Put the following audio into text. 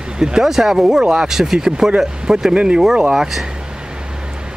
It does have oarlocks if you can put them in the oarlocks.